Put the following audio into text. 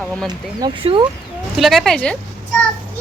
हवं म्हणते. नक्षू, तुला काय पाहिजे?